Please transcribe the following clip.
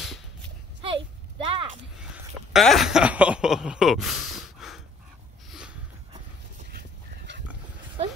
Hey, Dad. Ow!